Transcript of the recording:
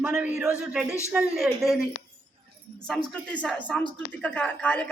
మనం ఈరోజు ట్రెడిషనల్ డేని సాంస్కృతిక.